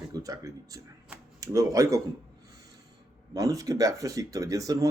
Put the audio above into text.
কেউ চাকরি দিচ্ছে না। এভাবে হয় কখনো? মানুষকে ব্যবসা শিখতে হবে। জেনসন।